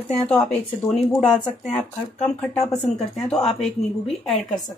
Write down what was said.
हैं तो आप 1 से 2 नींबू डाल सकते हैं। आप कम खट्टा पसंद करते हैं तो आप 1 नींबू भी ऐड कर सकते हैं।